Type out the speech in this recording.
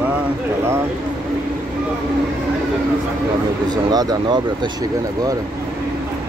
Lá, tá lá. Lá meu busão lá da Nobre, tá chegando agora.